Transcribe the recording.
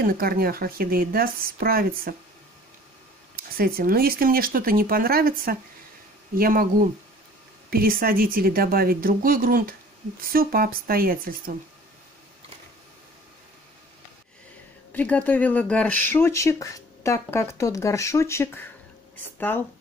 На корнях орхидеи даст справиться с этим. Но если мне что-то не понравится, я могу пересадить или добавить другой грунт. Все по обстоятельствам. Приготовила горшочек, так как тот горшочек стал